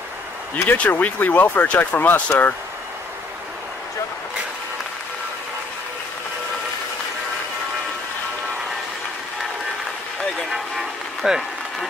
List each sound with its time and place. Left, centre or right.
0.7 s speech: left
10.5 s music: centre